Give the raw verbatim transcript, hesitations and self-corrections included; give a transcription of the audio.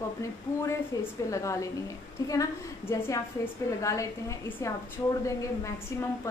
अपने पूरे फेस पे लगा लेनी है, ठीक है ना। जैसे आप फेस पे लगा लेते हैं, इसे आप छोड़ देंगे मैक्सिमम।